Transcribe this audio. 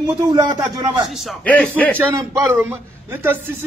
Moto wuli an ka taa joona ba. Sisan. Dusu tiɲɛnen ba de don. Ne tɛ sisi.